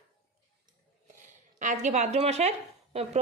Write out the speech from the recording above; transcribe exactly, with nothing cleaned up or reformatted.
আজকে ভাদ্র মাসের।